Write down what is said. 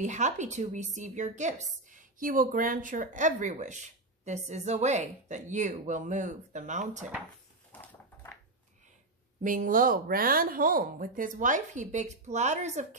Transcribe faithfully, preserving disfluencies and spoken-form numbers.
Be happy to receive your gifts. He will grant your every wish. This is the way that you will move the mountain. Minglo ran home. With his wife, he baked platters of